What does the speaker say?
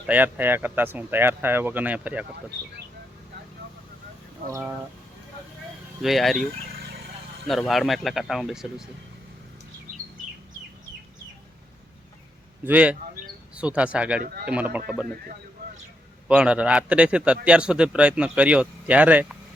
તૈયાર થયા કરતા છું, હું તૈયાર થયા વગર અહીંયા ફર્યા કરતો છું. હવે જોઈએ, આ રહ્યું નરવાડમાં એટલા કાંટામાં બેસેલું છે. જોઈએ શું થશે આગળ એ મને પણ ખબર નથી, પણ રાત્રેથી અત્યાર સુધી પ્રયત્ન કર્યો ત્યારે.